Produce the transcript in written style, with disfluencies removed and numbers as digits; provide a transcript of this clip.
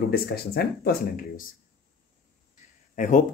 Group discussions and personal interviews. I hope.